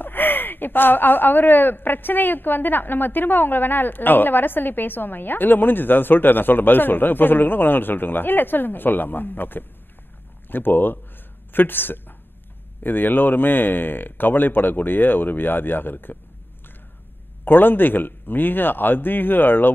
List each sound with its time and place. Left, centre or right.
0.0 s speech: left
17.5 s speech: left